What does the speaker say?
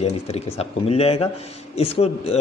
इस तरीके से आपको मिल जाएगा। इसको।